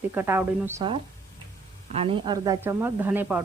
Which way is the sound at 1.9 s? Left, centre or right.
Right.